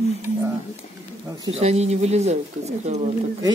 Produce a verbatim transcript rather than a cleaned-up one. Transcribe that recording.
Да. Ну, То есть они не вылезают из кроваток.